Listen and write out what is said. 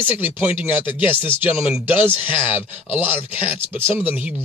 Basically pointing out that yes, this gentleman does have a lot of cats, but some of them he